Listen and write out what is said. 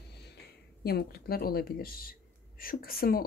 Yamukluklar olabilir. Şu kısmı.